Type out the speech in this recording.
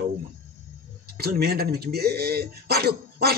Uma. So nimeenda nimekimbia, watu.